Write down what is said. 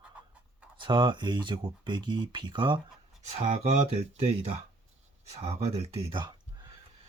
4a제곱 빼기 b가 4가 될 때이다. 4가 될 때이다.